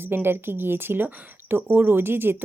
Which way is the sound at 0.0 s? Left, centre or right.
Right.